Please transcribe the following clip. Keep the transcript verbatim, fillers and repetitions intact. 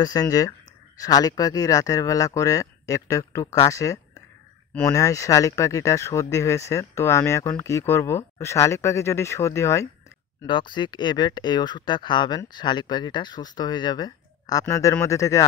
বলেছেন যে শালিক পাখি রাতের বেলা করে একটু একটু কাশে, মনে হয় শালিক পাখিটা সর্দি হয়েছে, তো আমি এখন কি করব? তো শালিক পাখি যদি সর্দি হয় ডক্সিক এবেট এই ওষুধটা খাওয়াবেন, শালিক পাখিটা সুস্থ হয়ে যাবে। আপনাদের মধ্যে থেকে।